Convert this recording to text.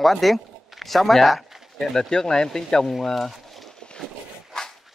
Quá anh Tiến, 6 mét Dạ. Hả? Đợt trước là em tính trồng.